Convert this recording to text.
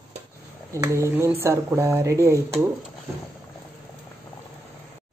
ಇಲ್ಲಿ ಮೀನು ಸಾರು ಕೂಡ ರೆಡಿ ಆಯಿತು.